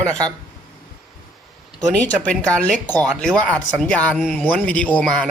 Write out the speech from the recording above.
นะครับ ตัวนี้จะเป็นการ record หรือว่าอัดสัญญาณม้วนวิดีโอมา